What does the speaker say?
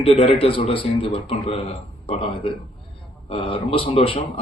ரெண்டு டைரக்டர்ஸோட சேர்ந்து ஒர்க் பண்ணுற படம் இது. ரொம்ப சந்தோஷம்.